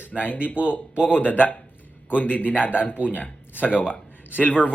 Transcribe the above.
Na hindi po puro dada, kundi dinadaan po niya sa gawa. Silver.